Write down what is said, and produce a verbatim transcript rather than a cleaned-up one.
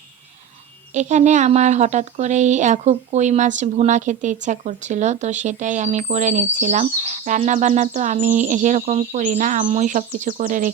এখানে আমার হঠাৎ করেই খুব কই মাছ ভুনা খেতে ইচ্ছা করছিল, তো সেটাই আমি করে নিচ্ছিলাম। রান্না বান্না তো আমি সেরকম করি না, আম্মুই সব কিছু করে রেখে।